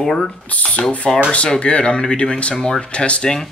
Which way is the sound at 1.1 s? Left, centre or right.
Centre.